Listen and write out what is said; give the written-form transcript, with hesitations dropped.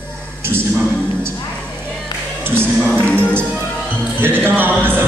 Tusimame wote. Tusimame wote. Yaani kama hakuna.